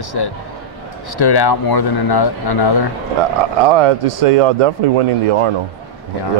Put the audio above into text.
That stood out more than another? I have to say, definitely winning the Arnold. Yeah.